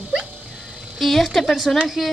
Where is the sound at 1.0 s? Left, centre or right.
Centre.